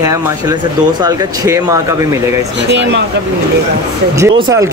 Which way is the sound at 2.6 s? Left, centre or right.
Right.